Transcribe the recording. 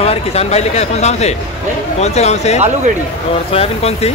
हमारे किसान भाई लेके कौन गाँव से, कौन से गाँव से? आलूखेड़ी। और सोयाबीन कौन सी?